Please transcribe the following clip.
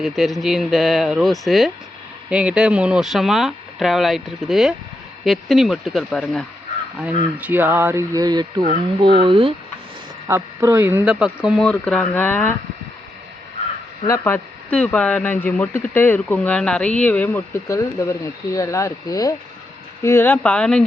எனக்கு தெரிஞ்சு இந்த ரோஸு என்கிட்ட 3 வருஷமாக ட்ராவல் ஆகிட்டு இருக்குது. எத்தனை மொட்டுக்கள் பாருங்கள், 5 6 7 8 9. அப்புறம் இந்த பக்கமும் இருக்கிறாங்க. நல்லா 10 15 மொட்டுக்கிட்டே இருக்குங்க. நிறையவே மொட்டுக்கள் இந்த பாருங்க கீழெல்லாம் இருக்குது. இதெல்லாம் 15.